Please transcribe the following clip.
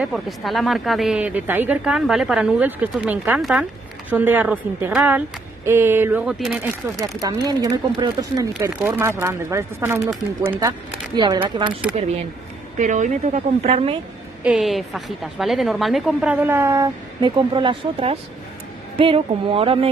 Porque está la marca de Tiger Can, ¿vale? Para noodles, que estos me encantan. Son de arroz integral. Luego tienen estos de aquí también. Y yo me compré otros en el Hipercor más grandes, ¿vale? Estos están a 1,50 y la verdad que van súper bien. Pero hoy me toca comprarme fajitas, ¿vale? De normal me compro las otras, pero como ahora me